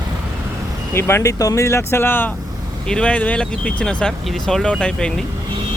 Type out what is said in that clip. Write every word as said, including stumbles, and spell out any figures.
ఈ బండి తొమ్మిది లక్షల ఇరవై ఐదు వేలకు ఇప్పించిన సార్. ఇది సోల్డ్ అవుట్ అయిపోయింది.